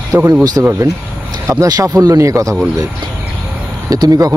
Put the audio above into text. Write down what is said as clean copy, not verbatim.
তখনই বুঝতে পারবেন আপনার সাফল্য নিয়ে কথা বলবে যে তুমি কখন।